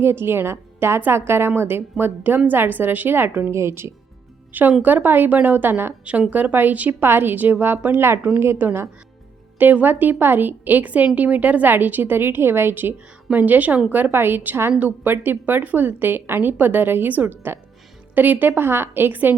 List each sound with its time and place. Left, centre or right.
0.0 s a woman's voice: right
4.8 s a woman's voice: right